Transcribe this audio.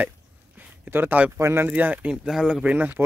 එතකොට තව පෙන්නන්න තියා ඉඳහල්ලක පෙන්නන්න.